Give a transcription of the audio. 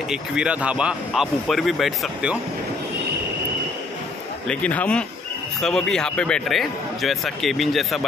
एकवीरा ढाबा, आप ऊपर भी बैठ सकते हो, लेकिन हम सब अभी यहाँ पे बैठ रहे हैं, जो ऐसा केबिन जैसा।